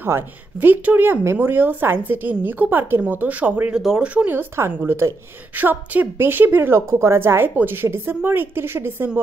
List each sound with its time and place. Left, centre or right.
0.0 s speech: right
3.7 s speech: centre
4.1 s speech: right